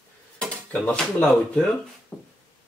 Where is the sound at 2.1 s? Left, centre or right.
Left.